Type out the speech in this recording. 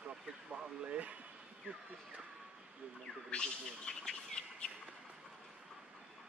គ្រាប់ពេជ្ររបស់អង់គ្លេសយើងមិនទៅរីមួយ។